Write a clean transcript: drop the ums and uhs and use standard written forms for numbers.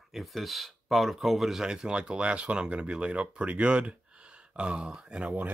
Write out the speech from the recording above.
If this bout of COVID is anything like the last one, I'm going to be laid up pretty good, and I won't have